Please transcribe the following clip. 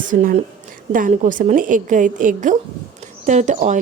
చేస్తున్నాను. దానికోసమని ఎగ్ తర్వాత ఆయిల్.